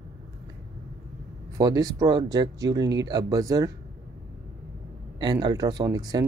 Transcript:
For this project you will need a buzzer, an ultrasonic sensor.